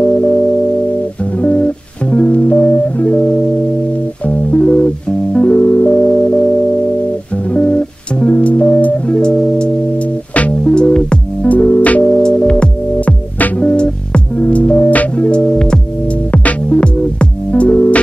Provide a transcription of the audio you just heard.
(no speech)